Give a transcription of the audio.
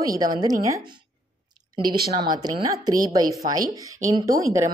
இதை வந்து நீங்கள் டிவிஷனாக மாற்றுனீங்கன்னா 3/5 இன்டூ இந்த.